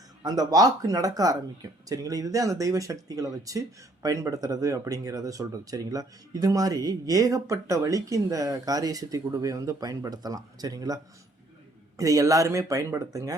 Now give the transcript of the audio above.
அந்த வாக்கு நடக்க ஆரம்பிக்கும். சரிங்களா? இதுதான் அந்த தெய்வ சக்திகளை வச்சு பயன்படுத்துறது அப்படிங்கிறத சொல்கிறது. சரிங்களா? இது மாதிரி ஏகப்பட்ட வழிக்கு இந்த காரியசித்தி குடுவையை வந்து பயன்படுத்தலாம். சரிங்களா? இதை எல்லாருமே பயன்படுத்துங்க.